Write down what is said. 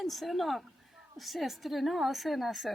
Синок, сестриного сина син.